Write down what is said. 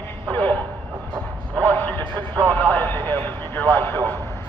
Still wants you to draw nigh unto him and give your life to him.